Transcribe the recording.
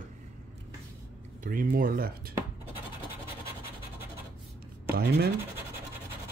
Three more left. Diamond.